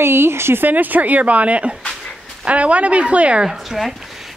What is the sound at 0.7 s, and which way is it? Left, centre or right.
Speech, right.